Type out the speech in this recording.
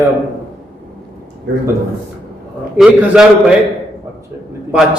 1000 रुपये 500.